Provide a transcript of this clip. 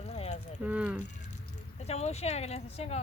नाही आज. त्याच्यामुळे शेंगा गेल्या, शेंगा.